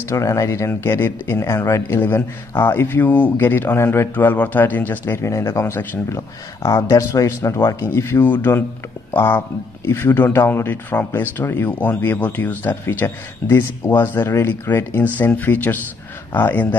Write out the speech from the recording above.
Store and I didn't get it in Android 11. If you get it on Android 12 or 13, just let me know in the comment section below. That's why it's not working. If you don't download it from Play Store, you won't be able to use that feature. This was a really great insane features in the